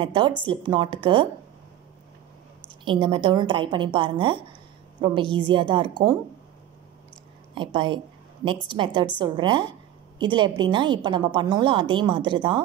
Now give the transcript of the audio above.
Method slip நாட்டுக்கு. இந்த மெத்தடும் try பண்ணி பாருங்கள், ரொம்ப ஈஸியாக தான் இருக்கும். இப்போ நெக்ஸ்ட் மெத்தட் சொல்கிறேன். இதில் எப்படின்னா இப்போ நம்ம பண்ணோம்ல அதே மாதிரி தான்.